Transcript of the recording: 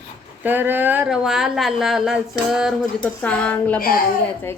तर रवा लाल लालसर होजे तो चांगला भाजून घ्यायचा आहे.